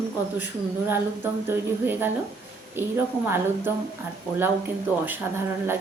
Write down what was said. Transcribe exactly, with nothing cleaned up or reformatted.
কত সুন্দর আলুর দম তৈরি হয়ে গেল। এই রকম আলুর দম আর পোলাও কিন্তু অসাধারণ লাগে।